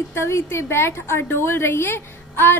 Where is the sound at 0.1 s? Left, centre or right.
Left.